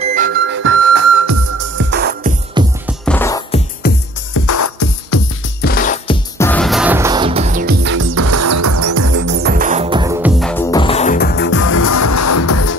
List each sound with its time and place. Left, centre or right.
0.0 s music: right
0.5 s music: right
1.9 s music: right
2.6 s music: centre
2.9 s music: centre
3.8 s music: left
4.3 s music: left
5.6 s music: left
6.3 s music: centre; by 9.1 s right
9.1 s music: right; by 10.3 s centre
10.4 s music: centre; by 11.6 s left
11.6 s music: left